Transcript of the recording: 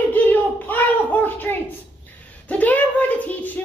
Give you a pile of horse treats. Today I'm going to teach you.